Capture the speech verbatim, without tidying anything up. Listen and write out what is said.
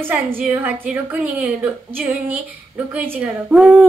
さんじゅうはち、ろくにじゅうに、ろくいちがろく。お。